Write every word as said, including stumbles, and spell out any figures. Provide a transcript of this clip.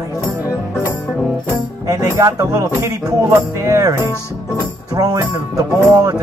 And they got the little kiddie pool up there, and he's throwing the, the ball at the